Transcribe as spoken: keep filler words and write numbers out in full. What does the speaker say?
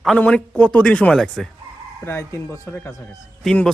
আনুমানিক কতদিন সময় লাগছে? প্রায় তিন বছরের কাছাকাছি। তিন বছর।